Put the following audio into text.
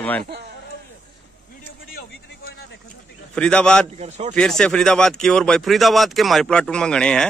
फरीदाबाद, फिर से फरीदाबाद की ओर भाई। फरीदाबाद के हमारे प्लाटून में घणे हैं।